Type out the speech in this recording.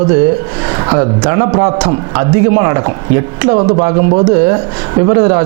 அந்த தன பிராப்தம் அதிகமாக நடக்கும். 8ல் வந்து பார்க்கும்போது விபரீத.